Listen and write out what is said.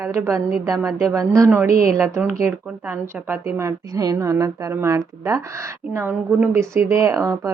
ಆದರೆ ಬಂದಿದ್ದ ಮಧ್ಯೆ ಬಂದು ನೋಡಿ ಲತುಣ್ಗೆ ಹಿಡ್ಕೊಂಡು ತಾನು ಚಪಾತಿ ಮಾಡ್ತೀನಿ ಏನೋ ಅನ್ನೋ ಥರ ಮಾಡ್ತಿದ್ದ. ಇನ್ನು ಅವ್ನಿಗೂ ಬಿಸಿದೇ.